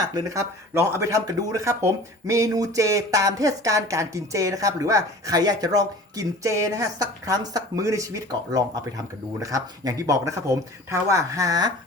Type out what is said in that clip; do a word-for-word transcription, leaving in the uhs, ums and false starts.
ๆเลยนะครับ ลองเอาไปทำกันดูนะครับผมเมนูเจตามเทศกาลการกินเจนะครับหรือว่าใครอยากจะลองกินเจนะฮะสักครั้งสักมื้อในชีวิตก็ลองเอาไปทำกันดูนะครับ อย่างที่บอกนะครับผมถ้าว่าหา